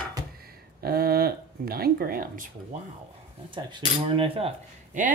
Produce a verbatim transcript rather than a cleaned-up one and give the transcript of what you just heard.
Uh, nine grams. Wow, that's actually more than I thought. And